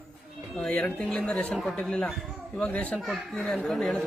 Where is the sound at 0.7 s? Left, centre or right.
Centre.